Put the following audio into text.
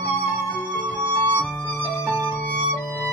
(no speech)